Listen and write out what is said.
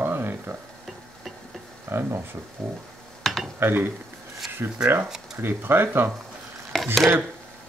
Hein, dans ce pot. Elle est super, elle est prête. J'ai